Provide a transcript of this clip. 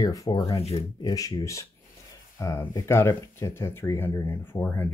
Or 400 issues. It got up to 300 and 400.